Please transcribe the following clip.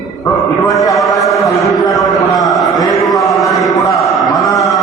So ఇటువంటి అవకాశం కల్పించినటువంటి మన స్నేహితులందరికీ కూడా మన.